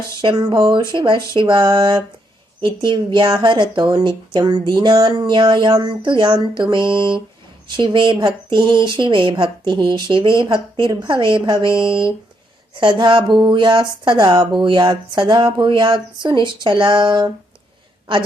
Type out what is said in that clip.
शम्भो शिव शिव इति व्याहरतो नित्यं दीनान्यायान्तु यान्तु मे। शिवे भक्तिः शिवे भक्तिः शिवे भक्तिर्भवे भवे। सदा भूयात् सदा भूयात् सदा भूयात् सुनिश्चला।